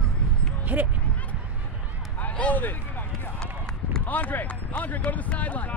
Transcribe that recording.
Hit it. Hold it. Andre, Andre, go to the sideline.